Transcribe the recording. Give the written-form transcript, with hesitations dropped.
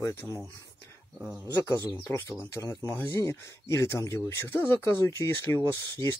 Поэтому заказываем просто в интернет-магазине или там, где вы всегда заказываете, если у вас есть.